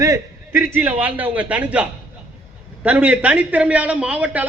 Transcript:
திருச்சியில வாழ்ந்தவங்க தனுஜா தன்னுடைய தனித்திறமையால மாவட்ட.